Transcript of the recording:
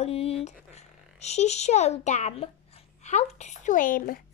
She showed them how to swim.